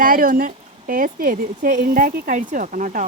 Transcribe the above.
എല്ലാവരും ഒന്ന് ടേസ്റ്റ് ചെയ്ത് ഉണ്ടാക്കി കഴിച്ചു നോക്കണം കേട്ടോ.